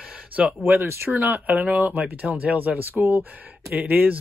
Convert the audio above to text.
So whether it's true or not, I don't know. It might be telling tales out of school. It is.